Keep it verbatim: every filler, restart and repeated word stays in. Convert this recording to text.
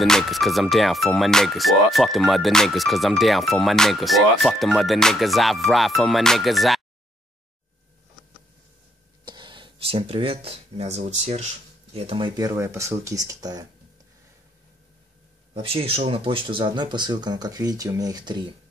Niggas, cause I'm down for my niggas. Fuck them other niggas, cause I'm down for my niggas. Fuck them other niggas, I ride for my niggas. I Всем привет, меня зовут Серж, и это мои первые посылки из Китая. Вообще я шел на почту за одной посылкой, но, как видите, у меня их три.